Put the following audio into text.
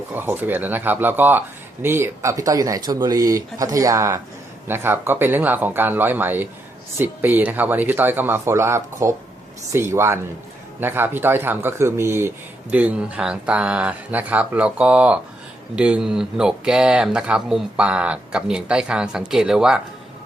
61 แล้วนะครับ แล้วก็นี่พี่ต้อยอยู่ไหนชลบุรีพัทยานะครับ ก็เป็นเรื่องราวของการร้อยไหม 10 ปีนะครับ วันนี้พี่ต้อยก็มา follow up ครบ 4 วันนะครับ พี่ต้อยทำก็คือมีดึงหางตานะครับ แล้วก็ดึงโหนกแก้มนะครับ มุมปากกับเหนียงใต้คางสังเกตเลยว่า